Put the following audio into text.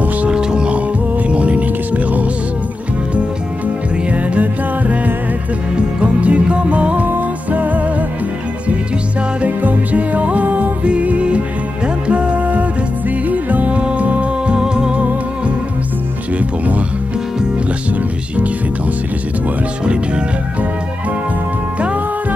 Mon seul tourment et mon unique espérance. Rien ne t'arrête quand tu commences. Si tu savais comme j'ai envie d'un peu de silence. Tu es pour moi la seule musique qui fait danser les étoiles sur les dunes. Car